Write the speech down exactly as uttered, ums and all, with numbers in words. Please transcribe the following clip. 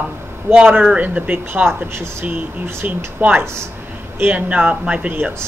water in the big pot that you see you've seen twice in uh, my videos.